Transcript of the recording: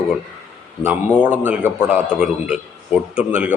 നമ്മോളം നൽകപ്പെടാത്തവരുണ്ട്, ഒട്ടും.